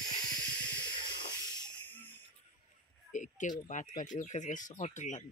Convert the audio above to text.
एके गो बात कहती, ओकर शॉर्ट लग।